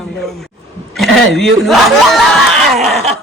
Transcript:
વિવેકનું.